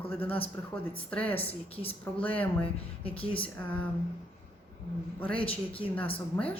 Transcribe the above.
Коли до нас приходить стрес, якісь проблеми, якісь речі, які нас обмежують.